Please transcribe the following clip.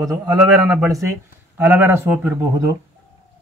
ಅಲೋವೆರಾನ ಬಳಸಿ aloe vera soap ಇರಬಹುದು.